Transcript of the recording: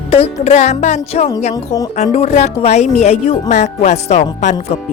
ตึกรามบ้านช่องยังคงอนุรักษ์ไว้มีอายุมากว่า 2,000 กว่าปี๋